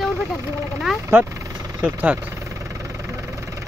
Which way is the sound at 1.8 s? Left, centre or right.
Centre.